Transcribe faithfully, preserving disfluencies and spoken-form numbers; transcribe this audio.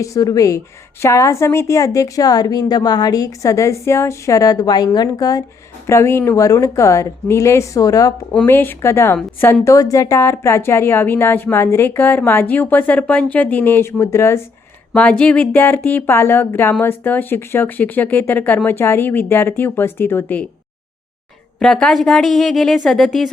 सुर्वे, शाळा समिती अध्यक्ष अरविंद महाडिक, सदस्य शरद वायंगणकर, प्रवीण वरुणकर, निलेश सोरप, उमेश कदम, संतोष जटार, प्राचार्य अविनाश मांजरेकर, माजी उपसरपंच दिनेश मुद्रस, माजी विद्यार्थी, पालक, ग्रामस्थ, शिक्षक, शिक्षकेतर कर्मचारी, विद्यार्थी उपस्थित होते. प्रकाश घाडी हे गेले सदतीस.